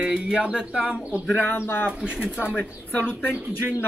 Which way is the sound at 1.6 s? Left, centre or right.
Left.